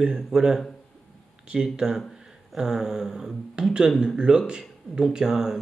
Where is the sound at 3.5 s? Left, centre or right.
Centre.